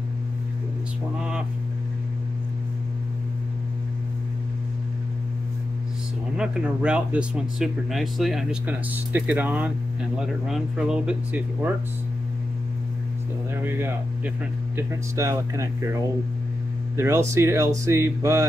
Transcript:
Pull this one off. So I'm not going to route this one super nicely. I'm just going to stick it on and let it run for a little bit and see if it works. So there we go. Different style of connector. Old, they're LC to LC, but